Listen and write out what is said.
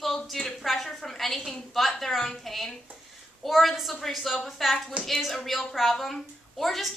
Due to pressure from anything but their own pain, or the slippery slope effect, which is a real problem, or just